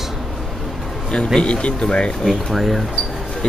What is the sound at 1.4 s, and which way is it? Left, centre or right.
Speech, left.